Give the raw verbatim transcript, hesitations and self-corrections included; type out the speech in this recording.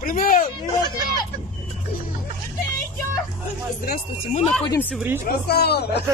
Привет! Здравствуйте, мы находимся в речке.